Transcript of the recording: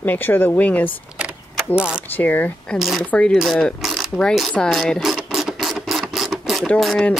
Make sure the wing is locked here. And then before you do the right side, put the door in.